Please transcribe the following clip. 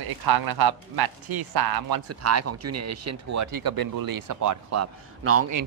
อีกครั้งนะครับ แมตช์ที่ 3 วันสุดท้ายของ Junior Asian Tour ที่กบินทร์บุรีสปอร์ตคลับน้องอิน